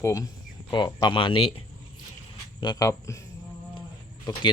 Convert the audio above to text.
ผมก็ประมาณนี้ นะครับ โอเค.